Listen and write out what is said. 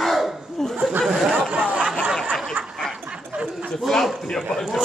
Se flautti ja.